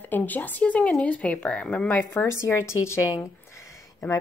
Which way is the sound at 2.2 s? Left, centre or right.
Left.